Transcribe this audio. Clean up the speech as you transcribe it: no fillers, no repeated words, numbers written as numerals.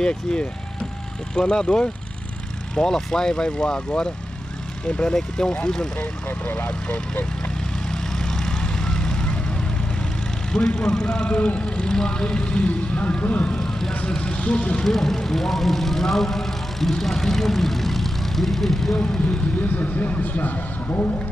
Aqui o planador, bola fly vai voar agora. Lembrando aí que tem um vídeo. Foi encontrado uma lente Ray-Ban, dessas de socorro, o óculos de grau, e está aqui comigo. Quem perdeu, por gentileza, vem buscar, tá bom?